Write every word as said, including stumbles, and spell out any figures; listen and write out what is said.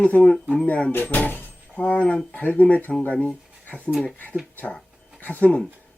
성을 음미하는 데서 환한 밝음의 정감이 가슴에 가득 차 가슴은.